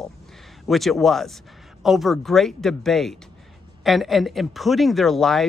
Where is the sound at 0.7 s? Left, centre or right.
Centre.